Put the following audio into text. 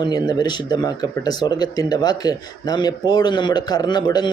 എന്ന പരിശുദ്ധമാക്കപ്പെട്ട സ്വർഗത്തിന്റെ വാക്ക് നാം എപ്പോഴും നമ്മുടെ കർണപുടങ്ങൾ.